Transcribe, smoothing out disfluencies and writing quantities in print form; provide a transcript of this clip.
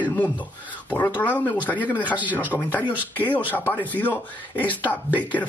Mundo. Por otro lado, me gustaría que me dejaseis en los comentarios qué os ha parecido esta Baker.